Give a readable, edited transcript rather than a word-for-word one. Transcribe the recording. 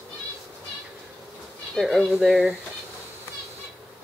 They're over there.